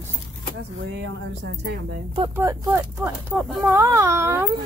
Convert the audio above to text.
That's way on the other side of town, babe. But, Mom.